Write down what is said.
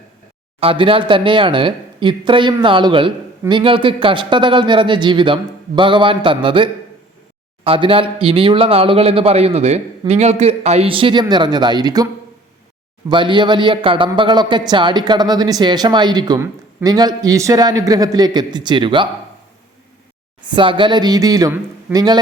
അതിനാൽ തന്നെയാണ് ഇത്രയും നാളുകൾ നിങ്ങൾക്ക് കഷ്ടതകൾ നിറഞ്ഞ ജീവിതം ഭഗവാൻ തന്നത്. അതിനാൽ ഇനിയുള്ള നാളുകൾ എന്ന് പറയുന്നത് നിങ്ങൾക്ക് ഐശ്വര്യം നിറഞ്ഞതായിരിക്കും. വലിയ വലിയ കടമ്പകളൊക്കെ ചാടിക്കടന്നതിന് ശേഷമായിരിക്കും നിങ്ങൾ ഈശ്വരാനുഗ്രഹത്തിലേക്ക് എത്തിച്ചേരുക. സകല രീതിയിലും നിങ്ങളെ